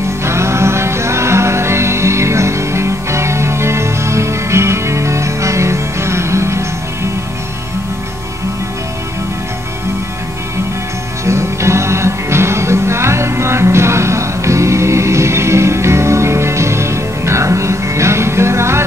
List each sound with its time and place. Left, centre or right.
0.2 s music: right
11.2 s music: right